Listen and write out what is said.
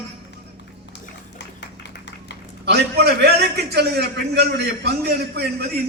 அதை போல வேலைக்கு செல்லுகிற பெண்களுடைய பங்கெடுப்பு என்பது.